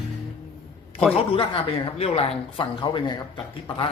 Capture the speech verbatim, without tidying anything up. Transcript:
ของเขาดูท่าทางเป็นไงครับเรี่ยวแรงฝั่งเขาเป็นไงครับจากที่ปะทะ